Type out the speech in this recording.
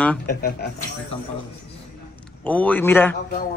Uy, mira.